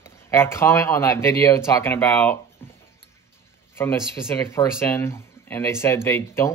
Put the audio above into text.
I got a comment on that video talking about from a specific person, and they said they don't